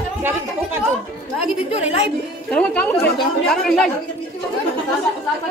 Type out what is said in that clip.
Grabe ko ka jud. Lagi video na live. Tarong kaon sa live.